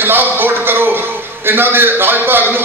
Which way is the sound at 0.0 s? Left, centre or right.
Right.